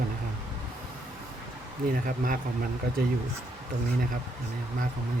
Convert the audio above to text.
นะครับ นี่นะครับ mark ของมันก็จะอยู่ตรงนี้นะครับอันนี้ mark ของมัน